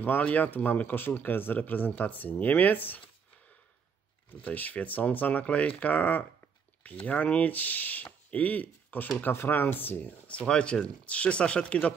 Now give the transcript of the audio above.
Walia, tu mamy koszulkę z reprezentacji Niemiec. Tutaj świecąca naklejka, Pjanić i koszulka Francji. Słuchajcie, trzy saszetki do